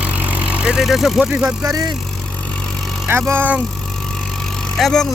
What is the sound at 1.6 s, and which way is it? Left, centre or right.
Speech, right.